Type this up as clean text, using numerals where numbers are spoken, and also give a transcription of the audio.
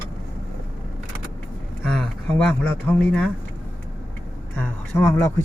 ช่องว่างของเราช่องนี้นะ ช่องว่างของเราคือ